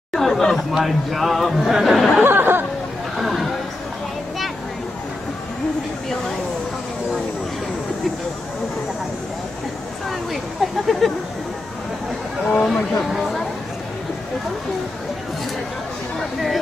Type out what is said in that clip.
I love my job. Feel like? Oh my God.